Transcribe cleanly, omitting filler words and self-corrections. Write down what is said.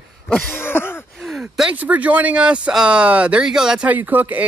Thanks for joining us. There you go. That's how you cook a